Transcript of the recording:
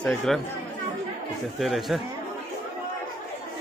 100 ग्राम त्यस्तै रहेछ।